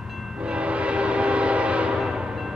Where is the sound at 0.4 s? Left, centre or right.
Right.